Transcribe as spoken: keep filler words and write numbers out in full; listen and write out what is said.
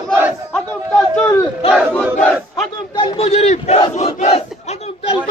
بس. حكومة الذل تسقط بس. حكومة المجرم تسقط بس. حكومة.